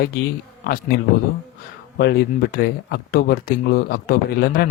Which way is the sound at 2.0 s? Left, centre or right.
Left.